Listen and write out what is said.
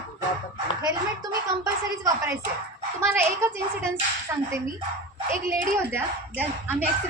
Helmet तुम्ही कंपल्सरीच वापरायचे. तुम्हाला एकच इन्सिडन्स सांगते मी. एक लेडी होत्या, ज्या आम्ही ॲक्सिडेंट.